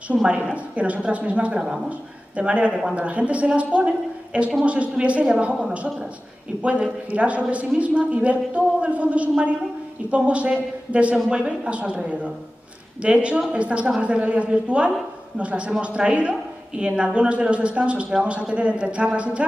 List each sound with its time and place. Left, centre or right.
0.3 s a man's voice: right